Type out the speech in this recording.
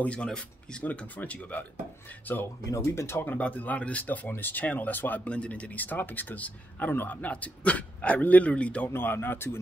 He's gonna confront you about it. So, you know, we've been talking about a lot of this stuff on this channel. That's why I blended into these topics, because I don't know how not to. I literally don't know how not to.